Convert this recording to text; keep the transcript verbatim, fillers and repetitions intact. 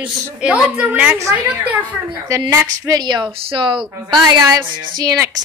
In the Nope, they're waiting next right up there for me. the next video. So bye guys. See you next.